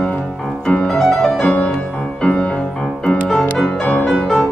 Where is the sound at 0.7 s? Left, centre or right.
Centre.